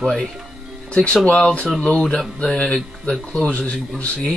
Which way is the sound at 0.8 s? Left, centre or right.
Left.